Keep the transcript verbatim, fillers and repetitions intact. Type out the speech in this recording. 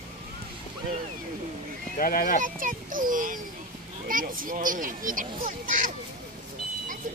Dah, dah, dah. Macam tu. Dah sikit lagi tak gol.